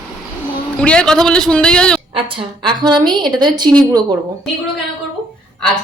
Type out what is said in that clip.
উড়িয়ায় কথা বললে শুনতেই আছে। আচ্ছা, এখন আমি এটাতে চিনি গুঁড়ো করবো। চিনি গুঁড়ো কেন করবো? আজ।